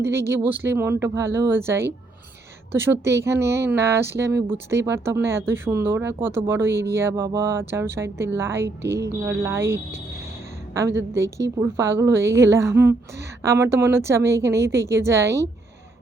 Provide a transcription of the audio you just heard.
মন্দিরে গিয়ে বসলেই মনটা ভালো হয়ে যায়। তো সত্যি এখানে না আসলে আমি বুঝতেই পারতাম না এত সুন্দর আর কত বড় এরিয়া, বাবা! চারো সাইডে লাইটিং আর লাইট, আমি তো দেখি পুরো পাগল হয়ে গেলাম। আমার তো মনে হচ্ছে আমি এখানেই থেকে যাই।